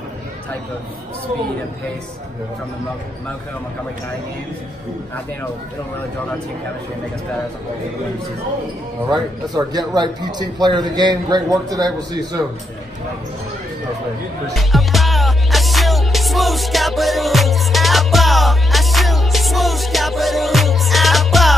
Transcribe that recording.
Type of speed and pace from the MoCo Montgomery County games. I think it'll really build our team chemistry and make us better as a whole for the winter season. All right, that's our Get Right PT player of the game. Great work today. We'll see you soon. Thank you. I ball, I shoot, swoosh, capital hoops. I ball, I shoot, swoosh, capital hoops. I ball.